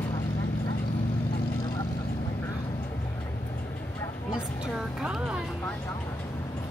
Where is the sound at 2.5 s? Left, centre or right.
Left.